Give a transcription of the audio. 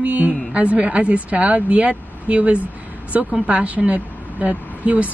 Me as his child, yet he was so compassionate that he was.